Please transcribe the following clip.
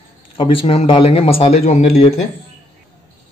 अब इसमें हम डालेंगे मसाले जो हमने लिए थे।